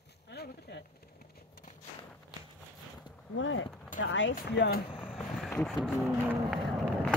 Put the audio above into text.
I know, look at that. What? The ice? Yeah.